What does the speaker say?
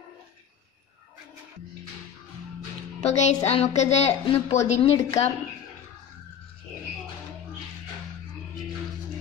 അപ്പോൾ ഗൈസ്, നമുക്കിത് ഒന്ന് പൊതിഞ്ഞെടുക്കാം.